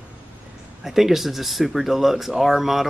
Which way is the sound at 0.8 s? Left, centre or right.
Centre.